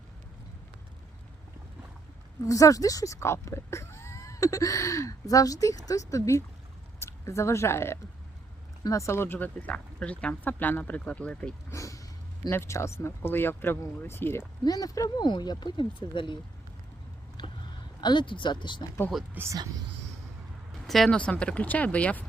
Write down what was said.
Завжди щось капає. Завжди хтось тобі заважає насолоджуватися життям. Цапля, наприклад, летить невчасно, коли я в прямому ефірі. Ну, я не в прямому, я потім це залью. Але тут затишно, погодьтеся. Це я носом переключаю, бо я в